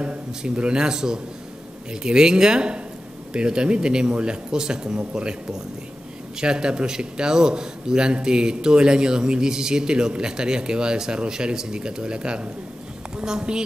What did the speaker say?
Un cimbronazo el que venga, pero también tenemos las cosas como corresponde. Ya está proyectado durante todo el año 2017 las tareas que va a desarrollar el Sindicato de la Carne. Un